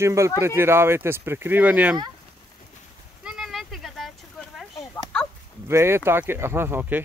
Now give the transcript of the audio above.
Čim bolj pretiravajte s prekrivanjem. Ne, ne, ne tega daleč gor več. Veje take, aha, okej.